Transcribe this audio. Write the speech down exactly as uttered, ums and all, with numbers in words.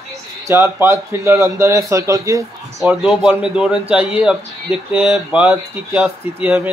चार पांच फील्डर अंदर है सर्कल के और दो बॉल में दो रन चाहिए। अब देखते हैं भारत की क्या स्थिति है।